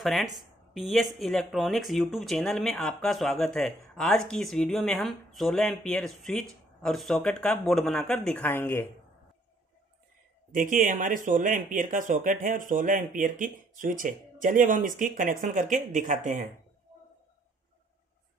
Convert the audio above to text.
Friends, PS electronics YouTube channel में आपका स्वागत है। आज की इस वीडियो में हम 16 एम्पियर स्विच और सॉकेट का बोर्ड बनाकर दिखाएंगे। देखिए, हमारे 16 एम्पियर का सॉकेट है और 16 एम्पियर की स्विच है। चलिए अब हम इसकी कनेक्शन करके दिखाते हैं।